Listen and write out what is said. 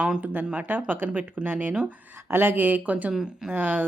బాగుంటుందన్నమాట. పక్కన పెట్టుకున్నాను నేను. అలాగే కొంచెం.